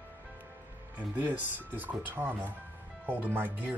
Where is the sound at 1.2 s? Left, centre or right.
Right.